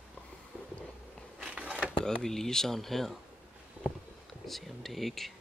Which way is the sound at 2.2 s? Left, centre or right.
Centre.